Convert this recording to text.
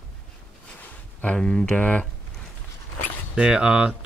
And there are